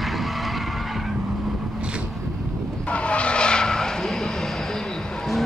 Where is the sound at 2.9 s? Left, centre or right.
Centre.